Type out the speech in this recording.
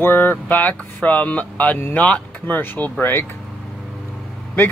We're back from a not commercial break. Make